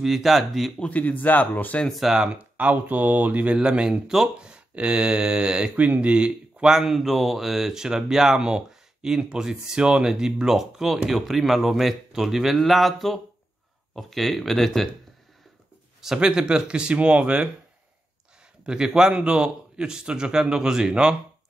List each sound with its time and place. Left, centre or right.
0.0 s speech: centre
0.8 s speech: left
2.3 s speech: right
3.5 s speech: right
5.8 s speech: right
6.7 s speech: centre; by 10.1 s right
10.1 s speech: centre
16.2 s speech: right
18.7 s speech: centre